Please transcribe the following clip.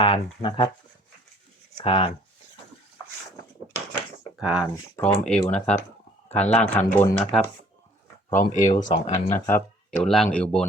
านนะครับ คานพร้อมเอวนะครับ คานล่างคานบนนะครับ พร้อมเอว2อันนะครับ เอวล่างเอวบน